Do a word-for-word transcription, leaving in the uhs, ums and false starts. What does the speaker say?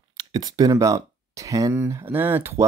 It's been about ten, nah, twelve.